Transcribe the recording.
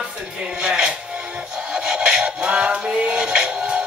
Came back. Mommy.